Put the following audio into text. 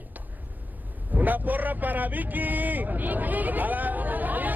Una porra para Vicky.